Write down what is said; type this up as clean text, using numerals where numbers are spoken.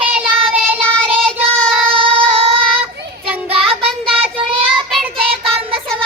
لاوے لارے جو، چنگا بندہ چنیو پنڈ دے کم۔